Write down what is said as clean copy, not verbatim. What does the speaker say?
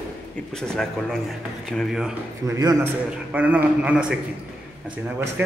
Y pues es la colonia que me vio nacer. Bueno, no nací aquí, nací en Aguascalientes.